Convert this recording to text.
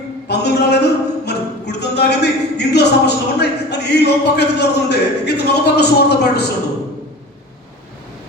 పందులు రాలేదు, మరి కుడితం తాగింది, ఇంట్లో సమస్యలు ఉన్నాయి అని ఈ లోపక్క ఎదుగుతుంటే ఇతను ఒక పక్క సువార్త ప్రకటిస్తున్నాడు.